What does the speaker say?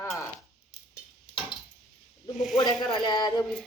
हा, डुबुक वड्या करायला.